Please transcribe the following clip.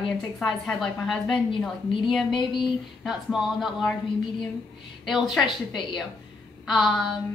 Gigantic size head like my husband, you know, like medium maybe, not small, not large, maybe medium. They will stretch to fit you.